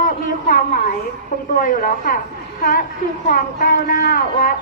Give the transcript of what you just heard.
มีความหมายคงตัวอยู่แล้วค่ะ พระคือความก้าวหน้าวะ